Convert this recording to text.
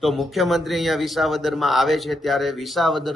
તો મુખ્યમંત્રી અહીંયા વિસાવદરમાં આવે છે ત્યારે વિસાવદર.